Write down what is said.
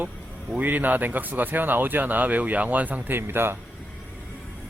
오일이나 냉각수가 새어나오지 않아 매우 양호한 상태입니다.